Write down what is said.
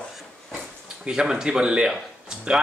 Ich habe meinen Teebeutel leer. 3,